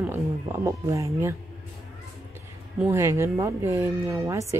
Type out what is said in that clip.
Mọi người, vỏ bọc vàng nha. Mua hàng inbox cho em nha, quá xịn.